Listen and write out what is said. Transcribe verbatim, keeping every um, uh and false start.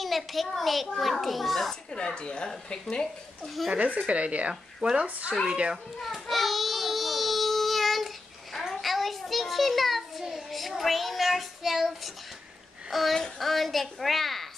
A picnic one day. That's a good idea. A picnic? Mm-hmm. That is a good idea. What else should we do? And I was thinking of spraying ourselves on, on the grass.